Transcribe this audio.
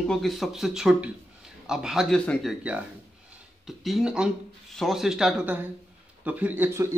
अंकों की सबसे छोटी अभाज्य संख्या क्या है? तो 3 अंक 100 से स्टार्ट होता है, तो फिर 101।